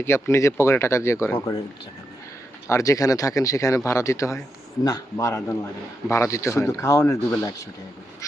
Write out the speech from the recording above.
কি আপনি নিজে পকেটে টাকা দিয়ে করেন? পকেটের টাকা দিয়ে। আর যেখানে থাকেন সেখানে ভাড়া দিতে হয়? না, ভাড়া দেন লাগে না। ভাড়া দিতে হয় না। শুধু খাওয়ানোর দুবেলা 100 টাকা করে।